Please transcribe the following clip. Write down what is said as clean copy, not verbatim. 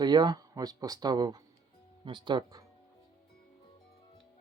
Я ось поставив ось так.